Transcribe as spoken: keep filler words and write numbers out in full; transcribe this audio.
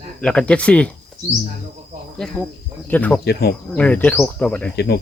แล้วก็เจ็ดสี่ เจ็ดหก เจ็ดหก เจ็ดหก เออเจ็ดหกตัวบัดนี้ เจ็ดหก